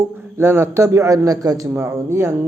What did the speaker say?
ലനത്തബിഅന്നക അജ്മഊൻ. നീ.